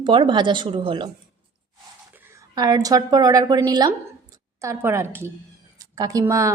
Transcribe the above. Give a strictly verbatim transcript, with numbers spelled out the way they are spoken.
পর ভাজা শুরু হলো। আর ঝটপট অর্ডার করে নিলাম। তারপর আর কি, কাকিমা।